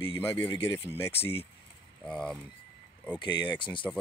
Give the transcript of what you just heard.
You might be able to get it from Mexi, OKX and stuff